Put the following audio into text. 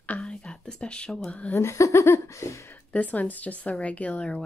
I got the special one. This one's just the regular